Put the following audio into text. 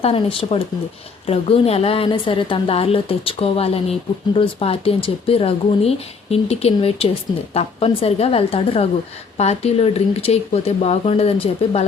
తనని ఇష్టపడుతుంది. రఘుని ఎలా అయినా సరే తన దారిలో తెచ్చుకోవాలని పుట్టినరోజు పార్టీ అని చెప్పి రఘుని ఇంటికి ఇన్వైట్ చేస్తుంది. తప్పనిసరిగా వెళ్తాడు రఘు. పార్టీలో డ్రింక్ చేయకపోతే బాగుండదని చెప్పి.